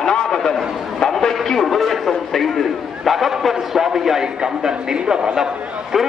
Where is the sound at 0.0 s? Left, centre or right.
Centre.